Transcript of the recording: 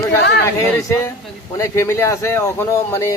মানুষ আছে না খেয়ে রয়েছে, অনেক ফ্যামিলি আছে এখনো মানে।